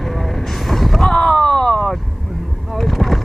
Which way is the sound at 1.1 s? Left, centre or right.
Centre.